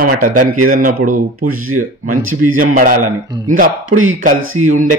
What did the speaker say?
అనమాట. దానికి ఏదన్నప్పుడు పుష్ మంచి బీజం పడాలని. ఇంకా అప్పుడు ఈ కలిసి ఉండే.